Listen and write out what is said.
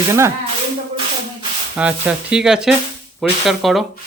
না? আচ্ছা ঠিক আছে, পরিষ্কার করো।